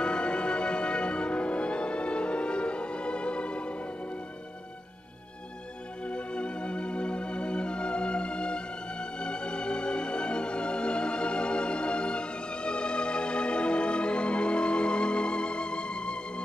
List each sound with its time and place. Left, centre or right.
0.0 s music: left
6.0 s music: left